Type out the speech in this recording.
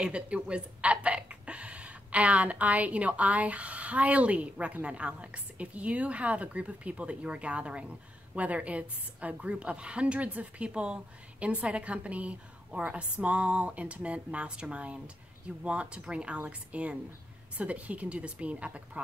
That it was epic. And I highly recommend Alex. If you have a group of people that you are gathering, whether it's a group of hundreds of people inside a company or a small, intimate mastermind, you want to bring Alex in so that he can do this Being Epic process.